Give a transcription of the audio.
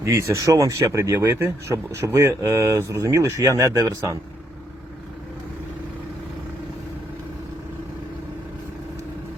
Дивіться, що вам ще пред'явити, щоб ви зрозуміли, що я не диверсант.